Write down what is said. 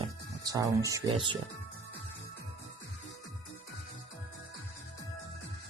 Na całym świecie.